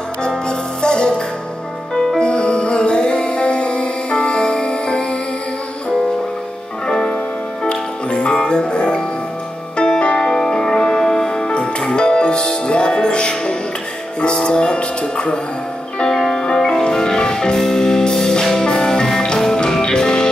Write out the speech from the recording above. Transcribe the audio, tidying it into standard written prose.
A pathetic lame. Leading them in to our establishment, he starts to cry.